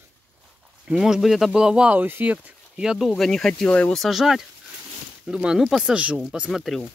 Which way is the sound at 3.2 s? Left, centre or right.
Centre.